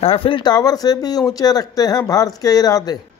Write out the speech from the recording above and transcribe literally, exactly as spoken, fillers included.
Eiffel tower से भी ऊंचे रखते हैं भारत के इरादे।